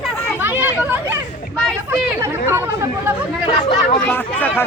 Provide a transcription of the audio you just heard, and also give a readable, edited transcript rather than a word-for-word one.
বাচ্চা।